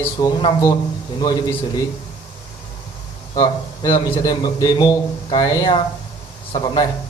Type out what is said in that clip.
Xuống 5V để nuôi cho vi xử lý. Rồi, bây giờ mình sẽ demo cái sản phẩm này.